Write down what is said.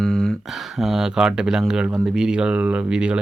காட்டு விலங்குகள் வந்து வீதிகளை.